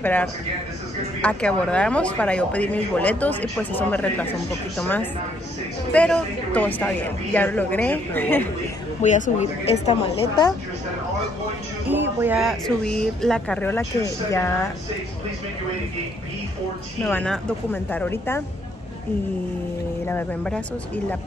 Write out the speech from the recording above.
Esperar a que abordáramos para yo pedir mis boletos y pues eso me retrasó un poquito más. Pero todo está bien, ya lo logré. Voy a subir esta maleta y voy a subir la carriola que ya me van a documentar ahorita. Y la bebé en brazos y la